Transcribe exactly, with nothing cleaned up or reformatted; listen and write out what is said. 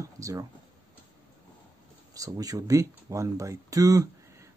zero. So which would be one by two.